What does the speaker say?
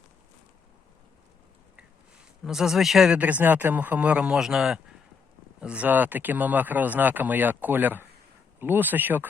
Ну, зазвичай відрізняти мухомори можна за такими макроознаками, як колір лусочок.